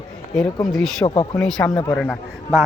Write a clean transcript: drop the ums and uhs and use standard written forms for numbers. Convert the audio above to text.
এরকম দৃশ্য কখনোই সামনে পড়ে না বা।